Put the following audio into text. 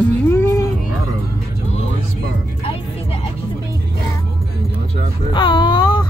A lot of them in one spot. I see the extra big gap. Watch out there. Aw.